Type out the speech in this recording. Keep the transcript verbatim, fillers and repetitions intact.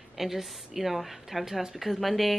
and just, you know, time to us, because Monday.